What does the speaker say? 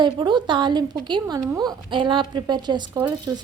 ఇప్పుడు తాలింపుకి మనము ఎలా ప్రిపేర్ చేసుకోవాలో చూసి.